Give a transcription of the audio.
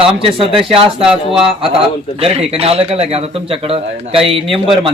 आमचे सदस्य असतात वा आता दर ठिकाणी अलग अलग आहे. आता तुमच्याकडं काही मेंबर.